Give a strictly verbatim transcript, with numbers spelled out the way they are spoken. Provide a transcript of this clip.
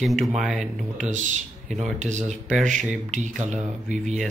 Came to my notice. You know, it is a pear-shaped D color V V S.